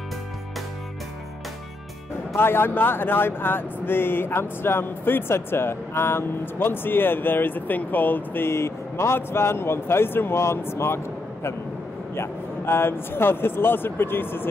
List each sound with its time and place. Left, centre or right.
2.3 s speech: left
12.2 s speech: left